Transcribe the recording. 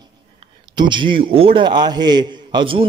तुझी ओढ आहे अजून.